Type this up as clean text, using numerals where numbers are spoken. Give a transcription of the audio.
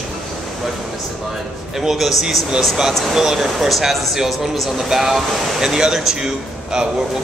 Michael Missing line. And we'll go see some of those spots. It no longer, of course, has the sails. One was on the bow, and the other two will